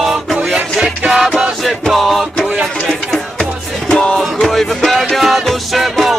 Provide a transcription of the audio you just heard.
Pokój jak rzeka, Boży pokój jak rzeka, Boży pokój wypełnia duszę mą.